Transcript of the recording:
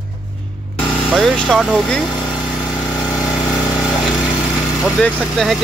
भाई स्टार्ट होगी और देख सकते हैं कि।